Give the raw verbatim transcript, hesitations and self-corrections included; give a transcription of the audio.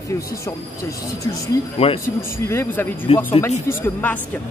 Fait aussi sur, si tu le suis, Ouais. si vous le suivez, vous avez dû voir son Des- des magnifique masque.